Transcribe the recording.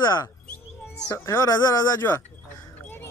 هو راځه راځه جوا.